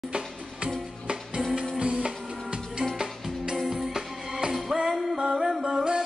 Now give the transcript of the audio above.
When marimba.